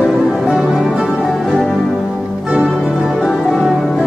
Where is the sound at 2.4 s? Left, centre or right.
Centre.